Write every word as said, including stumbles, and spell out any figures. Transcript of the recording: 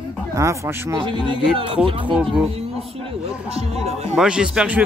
Hein, franchement, il est trop trop beau. Bon, j'espère que je vais